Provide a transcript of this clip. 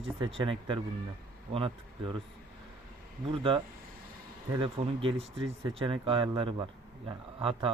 Seçenekler bulunuyor. Ona tıklıyoruz. Burada telefonun geliştirici seçenek ayarları var. Yani hata.